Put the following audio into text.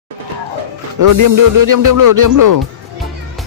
Oh, diam dulu, diam, diam dulu, diam dulu.